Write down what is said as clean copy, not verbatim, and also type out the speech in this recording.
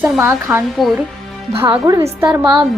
વિસ્તારમાં ખાનપુર ભાગોળ વિસ્તારમાં.